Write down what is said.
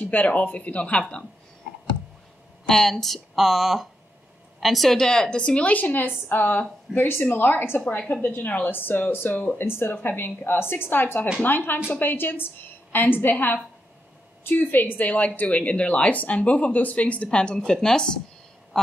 Better off if you don't have them. And so the simulation is very similar, except for I kept the generalist. So instead of having 6 types, I have 9 types of agents, and they have 2 things they like doing in their lives, and both of those things depend on fitness.